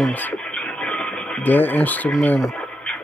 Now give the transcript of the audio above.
That instrumental.